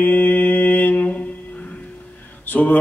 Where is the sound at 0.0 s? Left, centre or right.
Left.